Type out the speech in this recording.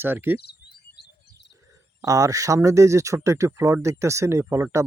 আর কি। আর সামনে দিয়ে যে ছোট্ট একটি প্লট দেখতেছেন, এই প্লটটা।